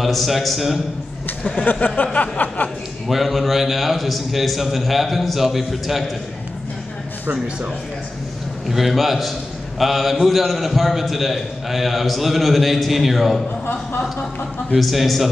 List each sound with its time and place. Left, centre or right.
0.0 s a man's voice: centre
1.5 s speech: left
2.1 s a sound: left
3.1 s a man's voice: centre
8.6 s a man's voice: centre
14.8 s a man's voice: centre